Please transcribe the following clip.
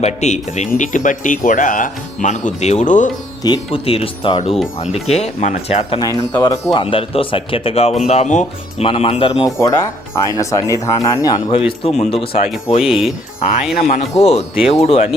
బట్టి, రెండిటి బట్టి కూడా మనకు దేవుడు తీర్పు తీరుస్తాడు. అందుకే మన చేతనైనంత వరకు అందరితో సఖ్యతగా ఉందాము. మనమందరము కూడా ఆయన సన్నిధానాన్ని అనుభవిస్తూ ముందుకు సాగిపోయి ఆయన మనకు దేవుడు అని.